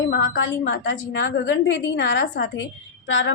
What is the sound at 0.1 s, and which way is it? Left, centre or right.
A woman's voice, left.